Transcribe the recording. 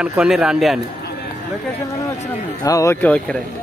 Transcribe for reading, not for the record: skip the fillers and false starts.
అనుకొని రండి అని. Okay okay right.